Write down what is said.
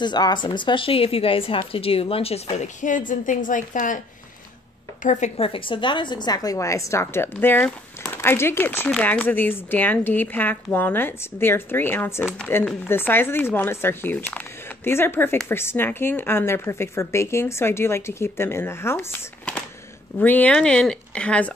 Is awesome, especially if you guys have to do lunches for the kids and things like that. Perfect, perfect. So that is exactly why I stocked up there. I did get 2 bags of these Dandy Pack walnuts. They are 3 ounces, and the size of these walnuts are huge. These are perfect for snacking. They're perfect for baking, so I do like to keep them in the house. Rhiannon has